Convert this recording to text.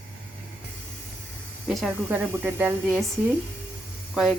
Pressure কুকারে বুটের ডাল দিয়েছি, কয়েক।